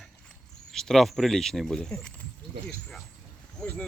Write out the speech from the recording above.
Штраф приличний буде. Який штраф? Ми ж не